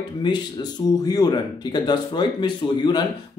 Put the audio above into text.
Mich zu hören, ठीक है, das freut mich zu hören।